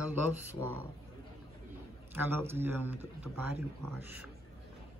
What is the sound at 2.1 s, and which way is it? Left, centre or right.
Speech, centre.